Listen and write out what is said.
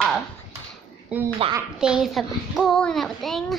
of that thing. Have a goal and have a thing.